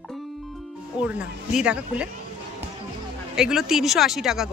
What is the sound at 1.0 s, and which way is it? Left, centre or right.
Speech, centre.